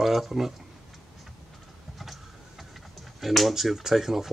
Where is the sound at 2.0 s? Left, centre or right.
Centre.